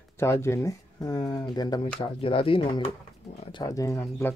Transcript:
Charge වෙන්නේ. දැන් මේ චාර්ජ් වෙලා තියෙනවා. මම මේක චාර්ජ් එකෙන් අන්ප්ලග්.